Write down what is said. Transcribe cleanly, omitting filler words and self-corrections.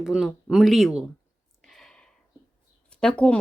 Воно мліло. В такому